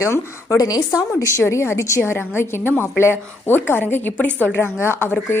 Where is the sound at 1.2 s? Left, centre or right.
Left.